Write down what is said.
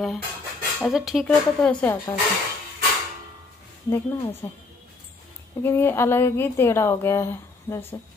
ऐसे ठीक रहता तो ऐसे आता है, देखना ऐसे, लेकिन ये अलग ही टेढ़ा हो गया है जैसे।